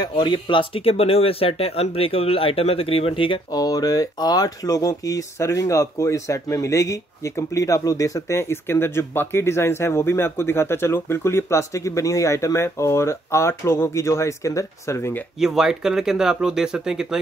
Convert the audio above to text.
और ये प्लास्टिक के बने हुए सेट है, अनब्रेकेबल आइटम है तकरीबन, ठीक है। और 8 लोगों की सर्विंग आपको इस सेट में मिलेगी। ये कंप्लीट आप लोग देख सकते हैं। इसके अंदर जो बाकी डिजाइन है वो भी मैं आपको दिखाता चलूं। बिल्कुल ये प्लास्टिक की बनी हुई आइटम है और 8 लोगों की जो है इसके अंदर सर्विंग है। ये व्हाइट कलर के अंदर आप लोग देख सकते हैं कितना ही।